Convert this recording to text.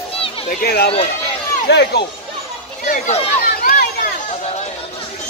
Se queda a bola. Jacob. Jacob.